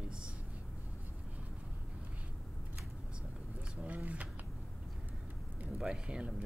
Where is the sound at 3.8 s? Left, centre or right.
Right.